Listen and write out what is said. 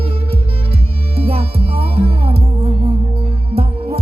อยากอ้อนา บาง